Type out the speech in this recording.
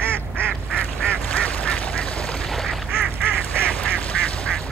(no speech)